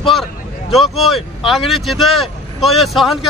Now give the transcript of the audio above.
પર જો કોઈ આંગળી ચીધે તો એ સહન.